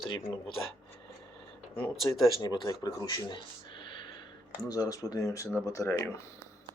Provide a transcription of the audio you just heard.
Потрібно буде. Ну, цей теж нібито як прикручений. Ну, зараз подивимося на батарею.